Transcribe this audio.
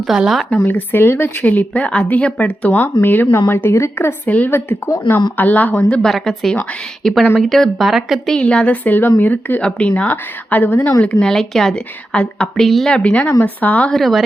தாலா நம்மளுக்கு செல்வ செழிப்பை அதிகப்படுத்துவான். மேலும் நம்மள்ட்ட இருக்கிற செல்வத்துக்கும் அல்லாஹ் வந்து பரக்கத் செய்வான். இப்போ நம்மக்கிட்ட பரக்கத்தே இல்லாத செல்வம் இருக்குது அப்படின்னா அது வந்து நம்மளுக்கு நிலைக்காது. அது அப்படி இல்லை அப்படின்னா நம்ம சாகுற வரை.